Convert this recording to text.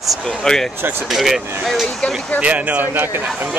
Cool. Okay. Chuck's a big Okay. All right, well, you gotta be careful. Yeah, no, I'm not gonna. I'm